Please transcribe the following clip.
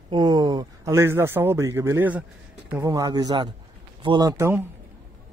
A legislação obriga, beleza? Então vamos lá, gurizada. Volantão.